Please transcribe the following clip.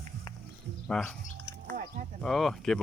มา โอ้ เก็บ